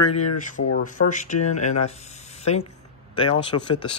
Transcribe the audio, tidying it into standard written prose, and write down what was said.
Radiators for first gen, and I think they also fit the